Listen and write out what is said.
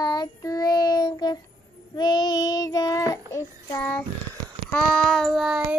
Twinkle, little stars, how I